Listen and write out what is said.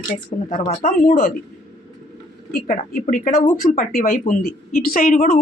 చేసుకున్న తర్వాత మూడోది ఇక్కడ, ఇప్పుడు ఇక్కడ ఊక్సులు పట్టి వైపు ఉంది, ఇటు సైడ్ కూడా.